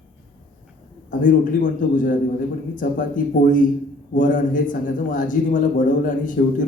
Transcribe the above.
आम्ही रोटली म्हणतो गुजरातीमध्ये, पण मी चपाती, पोळी, वरण हेच सांगायचं. मग आजीने मला बडवलं आणि शेवटी.